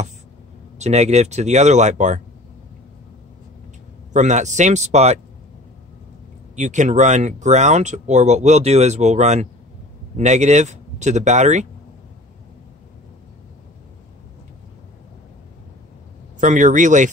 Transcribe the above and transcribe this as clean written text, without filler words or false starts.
To negative to the other light bar. From that same spot, you can run ground, or what we'll do is we'll run negative to the battery. From your relay